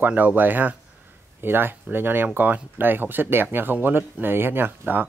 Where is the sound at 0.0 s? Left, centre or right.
Right.